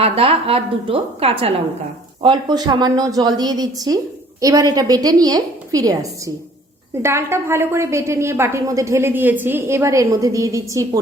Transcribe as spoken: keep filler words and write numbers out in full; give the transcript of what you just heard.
আদা আর দুটো কাঁচা লঙ্কা। অল্প সামান্য জল দিয়ে দিচ্ছি। এবার এটা বেটে নিয়ে ফিরে আসছি। ডালটা ভালো করে বেটে নিয়ে বাটির মধ্যে ঢেলে দিয়েছি। এবার এর মধ্যে দিয়ে দিচ্ছি।